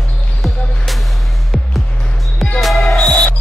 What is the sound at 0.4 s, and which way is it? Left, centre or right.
Music, centre.